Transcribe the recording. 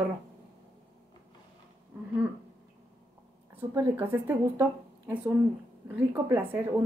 Súper rico. Este gusto es un rico placer, un